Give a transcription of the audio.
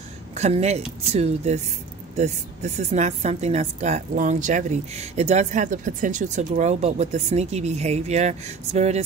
Commit to this. This is not something that's got longevity. It does have the potential to grow, but with the sneaky behavior, Spirit is